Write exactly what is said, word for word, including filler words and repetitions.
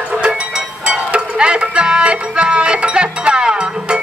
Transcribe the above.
Eso, eso, eso, eso.